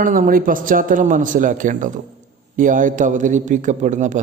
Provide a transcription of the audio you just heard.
നമ്മൾ ഈ പശ്ചാത്തലം മനസ്സിലാക്കേണ്ടത്. ഈ ആയത്ത് അവതരിപ്പിക്കപ്പെടുന്ന.